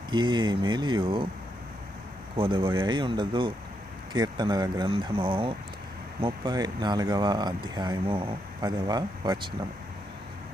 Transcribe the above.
ఏ మేలియు కొదవై ఉండదు. కీర్తనల గ్రంథము 34వ అధ్యాయము 10వ వచనము.